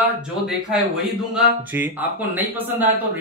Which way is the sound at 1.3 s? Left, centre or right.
Centre.